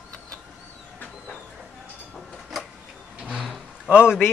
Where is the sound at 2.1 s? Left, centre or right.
Centre.